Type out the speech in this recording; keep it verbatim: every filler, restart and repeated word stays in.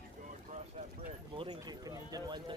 Boring kay Canadian Wildlife.